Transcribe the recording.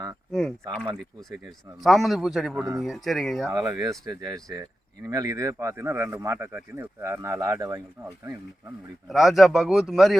சாமந்தி பூ செடி வச்சுருந்தோம். சாமந்தி பூச்செடி போட்டிருந்தீங்க. சரிங்க ஐயா. அதெல்லாம் வேஸ்டேஜ் ஆயிடுச்சு. இனிமேல் இதுவே பார்த்தீங்கன்னா 2 மாட்டை காட்டின்னு 4 ஆடை வாங்கி வளர்த்தணும் இருந்துக்கலாம் முடிவு. ராஜா பகவத் மாதிரி.